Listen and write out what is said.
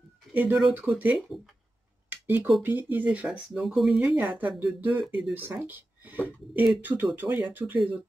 Et de l'autre côté, ils copient, ils effacent. Donc au milieu, il y a la table de 2 et de 5. Et tout autour, il y a toutes les autres.